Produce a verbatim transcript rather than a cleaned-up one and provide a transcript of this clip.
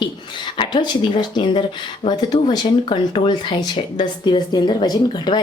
આઠ જ દિવસની અંદર વધતું વજન કંટ્રોલ થાય છે. દસ દિવસની અંદર વજન ઘટવા.